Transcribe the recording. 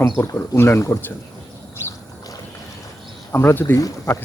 সম্পর্ক উন্নয়ন করছেন। আমরা যদি